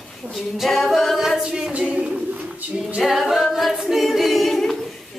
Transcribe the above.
She never lets me leave. She never lets me leave.